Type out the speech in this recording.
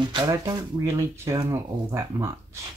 But I don't really journal all that much.